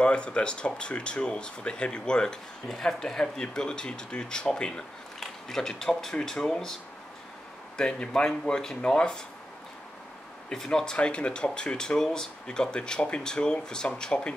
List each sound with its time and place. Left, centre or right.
0.0 s speech: left
10.5 s speech: centre